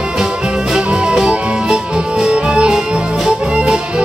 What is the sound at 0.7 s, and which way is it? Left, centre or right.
Music, centre.